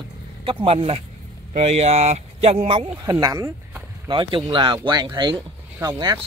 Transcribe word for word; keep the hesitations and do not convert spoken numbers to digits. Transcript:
Cấp mình nè, rồi uh, chân móng, hình ảnh, nói chung là hoàn thiện, không áp.